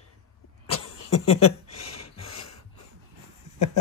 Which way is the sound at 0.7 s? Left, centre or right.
Left.